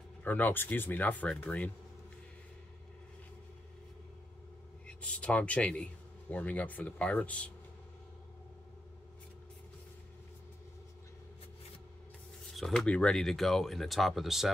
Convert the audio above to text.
Or no, excuse me, not Fred Green. It's Tom Chaney warming up for the Pirates. So he'll be ready to go in the top of the seventh.